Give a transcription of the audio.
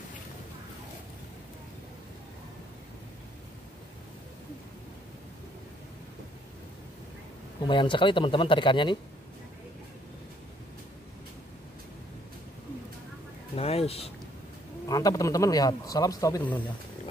Lumayan sekali teman-teman tarikannya nih. Nice. Mantap teman-teman, lihat. Salam satu hobi teman-teman ya.